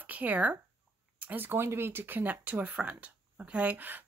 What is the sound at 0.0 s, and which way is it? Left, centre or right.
Speech, right.